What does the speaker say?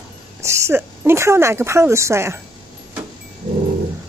是，你看我哪个胖子帅啊？